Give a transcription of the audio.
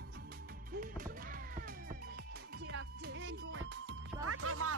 Yeah. And then join.